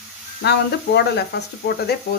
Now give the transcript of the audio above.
நான் வந்து போடலை, ஃபஸ்ட்டு போட்டதே போதும்.